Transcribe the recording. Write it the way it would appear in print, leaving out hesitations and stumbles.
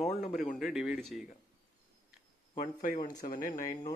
Small number കൊണ്ട് divide ചെയ്യുക. 1517 9.